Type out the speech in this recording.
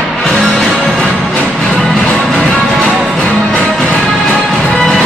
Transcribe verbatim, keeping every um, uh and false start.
(no speech)